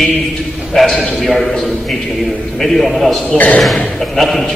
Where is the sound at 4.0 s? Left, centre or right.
Centre.